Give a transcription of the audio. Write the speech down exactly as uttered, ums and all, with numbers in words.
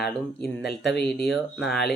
ഇന്നലത്തെ വീഡിയോ നാളെ.